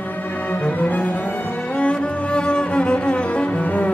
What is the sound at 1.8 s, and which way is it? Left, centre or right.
Cello, left.